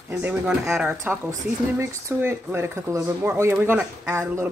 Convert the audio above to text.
And then we're going to add our taco seasoning mix to it. Let it cook a little bit more. Oh yeah, we're going to add a little